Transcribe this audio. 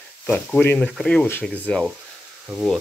Так, куриных крылышек взял. Вот.